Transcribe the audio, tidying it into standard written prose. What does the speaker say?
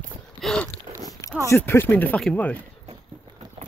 She just pushed me into fucking road.